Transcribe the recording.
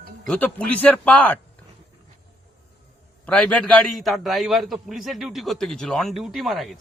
ও তো পুলিশের part, private গাড়ি, তার ড্রাইভার তো পুলিশের ডিউটি করতে গেছিল, অন ডিউটি মারা গেছে।